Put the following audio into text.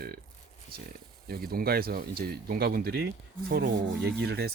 이제 여기 농가에서 이제 농가분들이 서로 얘기를 해서.